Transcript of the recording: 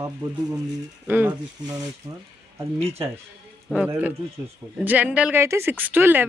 బొద్దుగా ఉంది, అలా తీసుకుంటాను, వేసుకున్నారు, అది మీ చాయిస్. లైవ్లో చూసి చేసుకోవచ్చు. జనరల్గా అయితే 6 to 11.